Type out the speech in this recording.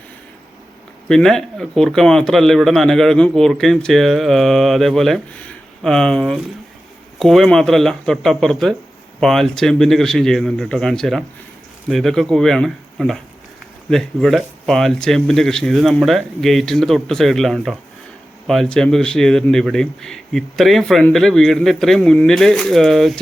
പിന്നെ കൂർക്ക മാത്രമല്ല, ഇവിടെ നനകിഴങ്ങും കൂർക്കയും അതേപോലെ കൂവ മാത്രമല്ല, തൊട്ടപ്പുറത്ത് പാൽച്ചേമ്പിന്റെ കൃഷിയും ചെയ്യുന്നുണ്ട് കേട്ടോ. കാണിച്ചു തരാം. ഇതൊക്കെ കൂവയാണ് കണ്ടോ. ഇതേ ഇവിടെ പാൽച്ചേമ്പിന്റെ കൃഷി. ഇത് നമ്മുടെ ഗേറ്റിന്റെ തൊട്ട് സൈഡിലാണ് കേട്ടോ. പാൽച്ചേമ്പ് കൃഷി ചെയ്തിട്ടുണ്ട് ഇവിടെയും. ഇത്രയും ഫ്രണ്ടിൽ വീടിന്റെ ഇത്രയും മുന്നിൽ.